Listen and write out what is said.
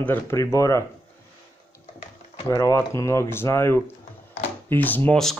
Pribora, verovatno mnogi znaju, iz Moskve.